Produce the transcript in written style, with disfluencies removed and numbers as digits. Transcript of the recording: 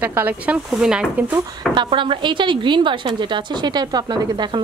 Collection খুবই nice কিন্তু। তারপর আমরা এইটারই গ্রিন ভার্সন যেটা আছে সেটা একটু আপনাদেরকে দেখানোর।